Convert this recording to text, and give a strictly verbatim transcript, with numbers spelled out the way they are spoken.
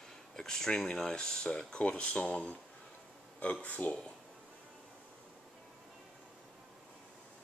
Extremely nice uh, quarter-sawn oak floor.